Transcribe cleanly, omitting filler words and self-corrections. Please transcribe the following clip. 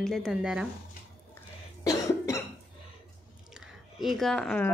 ಅಂತಲೇ ತಂದಾರ. ಈಗ.